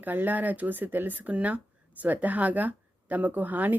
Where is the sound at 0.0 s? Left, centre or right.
Right.